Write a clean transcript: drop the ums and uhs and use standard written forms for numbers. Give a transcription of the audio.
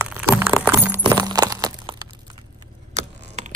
(no speech)